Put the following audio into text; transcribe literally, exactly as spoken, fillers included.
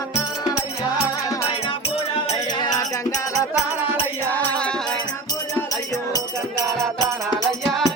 తానాలయ్యా, గంగాల తానాలయ్యా, అయ్యో గంగాల తానాలయ్యా.